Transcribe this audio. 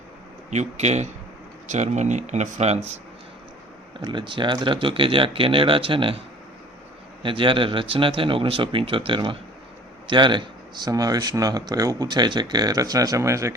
UK, Germany અને France. એટલે યાદ રાખજો કે જે આ કેનેડા છે ને, એ જ્યારે રચના થઈ ને 1975માં, ત્યારે સમાવેશ ન હતો. એવું પૂછાય છે કે રચના સમય છે.